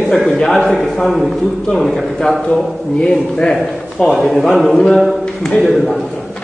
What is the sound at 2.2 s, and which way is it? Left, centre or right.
A man's voice, centre.